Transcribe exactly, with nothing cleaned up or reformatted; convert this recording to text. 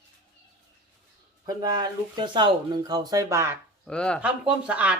เพิ่นว่าลุกแต่เช้านึ่งข้าวใส่บาตร เออ ทำความสะอาด